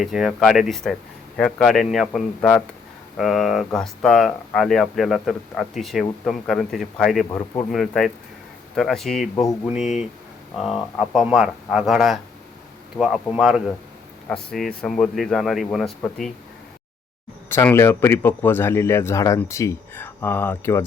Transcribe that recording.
ह्या काड्या दिसत आहेत. ह्या काड्यांनी आपण दात घासता आले आपल्याला तर अतिशय उत्तम, कारण त्याचे फायदे भरपूर मिळत आहेत. तर अशी बहुगुणी अपामार आघाडा किंवा अपमार्ग असे संबोधली जाणारी वनस्पती चांगल्या परिपक्व झालेल्या झाडांची किंवा.